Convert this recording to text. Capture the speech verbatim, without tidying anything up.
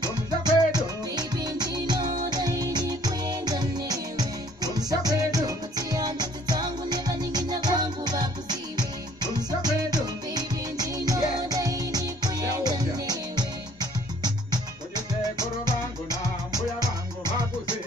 Kumusha kwedu. Baby, ndinoda ini kuenda newe. Kumusha kwedu. Kuti hanzvadzi dzangu nevanin'ina vangu vakuzive. Kumusha kwedu. Baby, ndinoda ini kuenda newe. Kuti sekuru vangu nambuya vangu vakuzive.